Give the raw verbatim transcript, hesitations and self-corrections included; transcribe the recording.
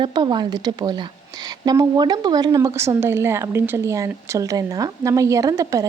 சிறப்பாக வாழ்ந்துட்டு போகலாம். நம்ம உடம்பு வர நமக்கு சொந்தம் இல்லை அப்படின்னு சொல்லி ஏன் சொல்கிறேன்னா, நம்ம இறந்த பிறகு.